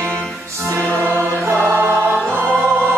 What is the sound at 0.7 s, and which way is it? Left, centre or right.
Music, right.